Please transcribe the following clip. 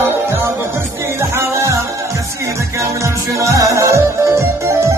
تا بخشتی لە حاڵە کەسی دەکەم لەم شوێنە.